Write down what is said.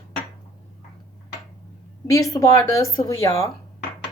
1 su bardağı sıvı yağ.